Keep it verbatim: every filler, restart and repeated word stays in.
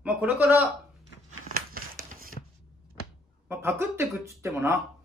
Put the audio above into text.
まあこれから、まあ、パクってくっつってもな。